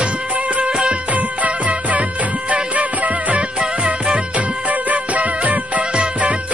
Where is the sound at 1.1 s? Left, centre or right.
Right.